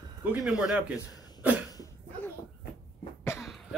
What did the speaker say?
Go get me more napkins.